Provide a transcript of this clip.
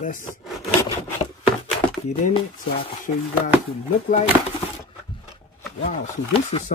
Let's get in it so I can show you guys what it looked like. Wow, so this is